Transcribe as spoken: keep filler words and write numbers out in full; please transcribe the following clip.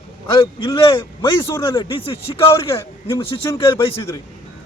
ಅ- ಇಲ್ಲೇ ಮೈಸೂರಿನಲ್ಲಿ D C ಶಿಖಾ ಅವ್ರಿಗೆ ನಿಮ್ಮ ಶಿಷ್ಯನ ಕೈಲಿ ಬೈಸಿದ್ರಿ.